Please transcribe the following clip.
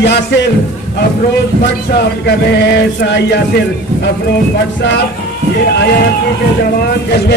यासिर अफरोज भट्ट साहब कर रहे हैं। साई यासिर अफरोज भट्ट साहब, ये IRP के जवान।